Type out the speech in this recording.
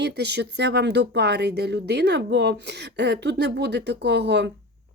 Що це вам до пари йде людина, бо тут не буде такого.